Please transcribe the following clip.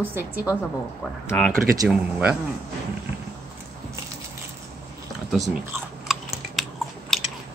소스에 찍어서 먹을 거야. 아, 그렇게 찍어 먹는 거야? 응. 어떻습니까?